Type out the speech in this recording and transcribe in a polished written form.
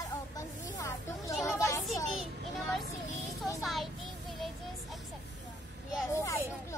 Open, we have to close In our city. In our city, society, villages, etc. Yes. We have to close.